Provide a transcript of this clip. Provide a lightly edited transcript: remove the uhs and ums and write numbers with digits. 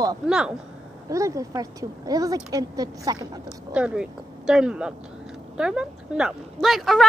No. It was like the first two. It was like in the second month of school. Third week. Third month. Third month? No. Like around.